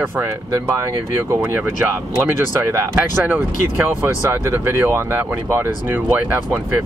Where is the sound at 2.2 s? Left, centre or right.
Right.